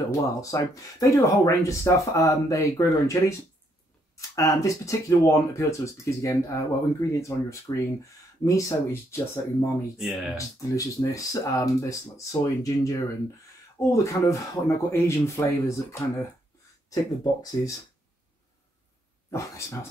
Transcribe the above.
Little while. So they do a whole range of stuff. They grow their own chilies. This particular one appealed to us because, again, well, ingredients on your screen. Miso is just that umami deliciousness. There's like soy and ginger and all the kind of what you might call Asian flavors that kind of tick the boxes. Oh, they smell.